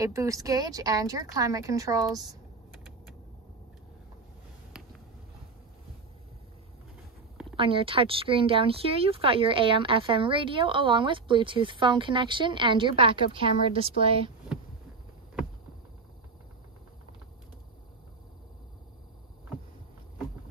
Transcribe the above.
A boost gauge, and your climate controls. On your touchscreen down here, you've got your AM/FM radio along with Bluetooth phone connection and your backup camera display.